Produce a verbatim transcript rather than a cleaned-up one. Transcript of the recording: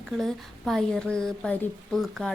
മക്കൾ പയറ്, പരിപ്പ്.